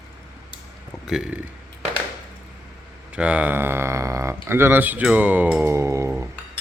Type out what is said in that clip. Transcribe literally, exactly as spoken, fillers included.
오케이. 자, 안전하시죠?